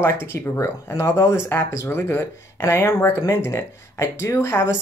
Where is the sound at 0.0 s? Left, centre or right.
Left.